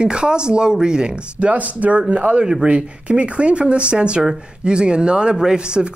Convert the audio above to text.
Can cause low readings. Dust, dirt, and other debris can be cleaned from the sensor using a non-abrasive